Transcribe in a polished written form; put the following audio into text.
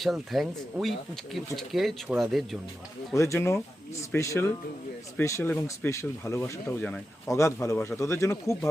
Special thanks ওই পুচকে পুচকে ছোড়াদের জন্য। ওদের জন্য স্পেশাল স্পেশাল এবং স্পেশাল ভালোবাসাটাও জানাই, অগাধ ভালোবাসা তোদের জন্য খুব।